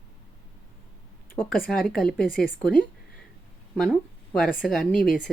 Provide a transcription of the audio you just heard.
ఒక్కసారి కలిపేసేసుకుని మనం వరుసగా అన్నీ వేసే.